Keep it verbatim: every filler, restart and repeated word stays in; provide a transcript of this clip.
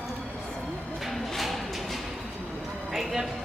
Right.